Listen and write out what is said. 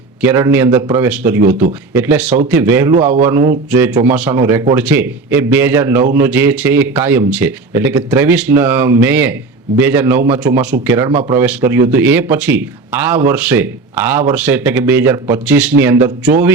કેરળની અંદર પ્રવેશ કર્યું હતું. એટલે સૌથી વહેલું આવવાનું જે ચોમાસાનો રેકોર્ડ છે એ 2009નો જે છે એ કાયમ છે. એટલે કે 23 મેએ 2009માં ચોમાસું કેરળમાં પ્રવેશ કર્યું હતું. એ પછી આ વર્ષે એટલે કે 2025ની અંદર 24.